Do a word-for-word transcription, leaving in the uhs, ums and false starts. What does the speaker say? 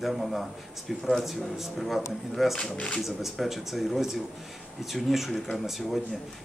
Йдемо на співпрацю з приватним інвестором, який забезпечить цей розділ і цю нішу, яка на сьогодні.